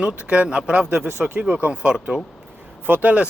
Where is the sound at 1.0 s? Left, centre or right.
Right.